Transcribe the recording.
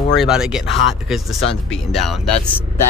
Worry about it getting hot because the sun's beating down. That